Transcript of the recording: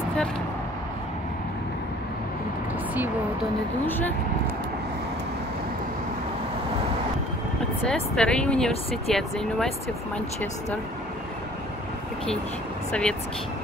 Від красивого до не дуже. А це старий університет, The University of Manchester. Такий советський.